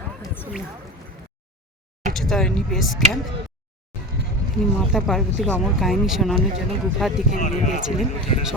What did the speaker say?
Tarini base camp. তিনি মাতা পার্বতীকে অমর কাহিনী শোনানোর জন্য গুফার দিকে নিয়ে গিয়েছিলেন।